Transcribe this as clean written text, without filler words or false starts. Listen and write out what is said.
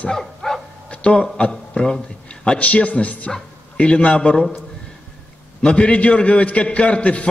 Кто от правды, от честности или наоборот. Но передергивать как карты.